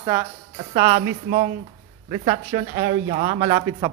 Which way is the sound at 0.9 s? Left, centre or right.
Right.